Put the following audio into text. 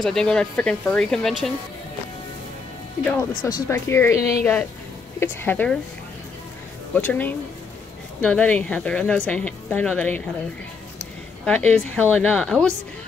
I didn't go to my freaking furry convention. You got all the sausage back here, and then you got, I think it's Heather. What's her name? No, that ain't Heather. I know that ain't Heather. That is Helena. I was